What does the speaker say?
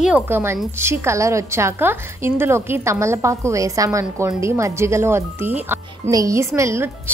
ఒక మంచి కలర్ వచ్చాక ఇందులోకి తమలపాకు వేసామనుకోండి, మజ్జిగలో అద్ది నెయ్యి స్మెల్.